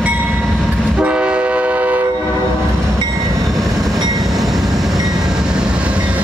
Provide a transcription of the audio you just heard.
(no speech)